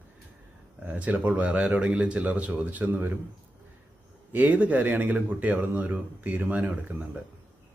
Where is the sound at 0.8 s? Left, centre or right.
Centre.